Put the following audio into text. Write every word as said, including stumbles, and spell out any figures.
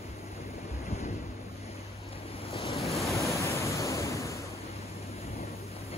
(no speech)